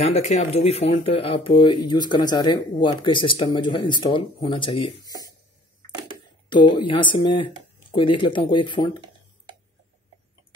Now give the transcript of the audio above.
ध्यान रखें, आप जो भी फ़ॉन्ट आप यूज़ करना चाह रहे हैं वो आपके सिस्टम में जो है इंस्टॉल होना चाहिए। तो यहाँ से मैं कोई देख लेता हूँ कोई एक फ़ॉन्ट।